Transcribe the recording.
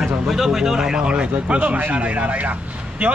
皮刀皮刀来啦，来，来啦来啦来啦。对。